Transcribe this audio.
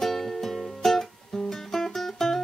(no speech)